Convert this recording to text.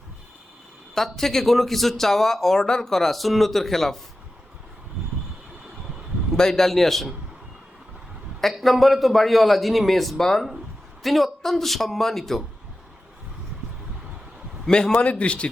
তার থেকে কোনো কিছু চাওয়া, অর্ডার করা সুন্নতের খেলাফ। ভাই ডাল নিয়ে আসেন। এক নম্বরে তো বাড়িওয়ালা যিনি মেজবান, তিনি অত্যন্ত সম্মানিত মেহমানের দৃষ্টিতে।